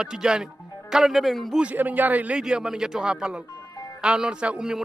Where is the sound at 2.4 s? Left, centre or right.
Centre.